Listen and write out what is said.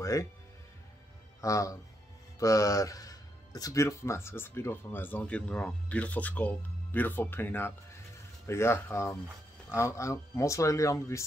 Way. But it's a beautiful mask. It's a beautiful mask. Don't get me wrong. Beautiful sculpt, beautiful paint app. But yeah, I most likely I'm gonna be.